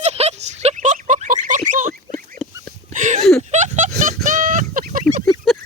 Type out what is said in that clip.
За що?